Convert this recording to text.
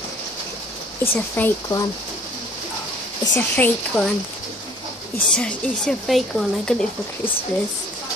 It's a fake one. It's a fake one. It's a fake one. I got it for Christmas.